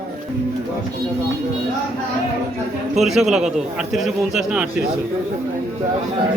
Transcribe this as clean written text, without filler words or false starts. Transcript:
সরিষাগুলো কত? 3850 না 3800?